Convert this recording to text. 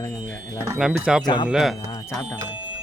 எல்லாரும் நம்பி சாப்பிடலாம்ல? சாப்பிட்டாங்க.